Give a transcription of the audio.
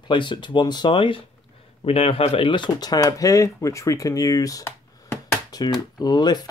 Place it to one side. We now have a little tab here which we can use to lift